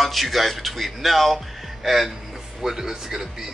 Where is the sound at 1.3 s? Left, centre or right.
Centre.